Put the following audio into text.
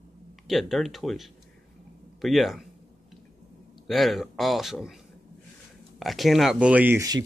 Yeah, dirty toys. But yeah, that is awesome. I cannot believe she